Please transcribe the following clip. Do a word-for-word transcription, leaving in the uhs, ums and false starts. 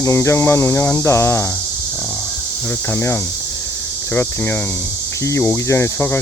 농장만 운영한다. 어, 그렇다면 저 같으면 비 오기 전에 수확할.